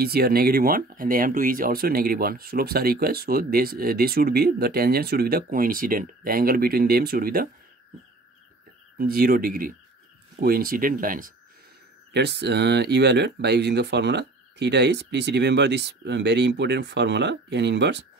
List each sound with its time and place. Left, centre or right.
0.0 s speech: right
8.9 s speech: right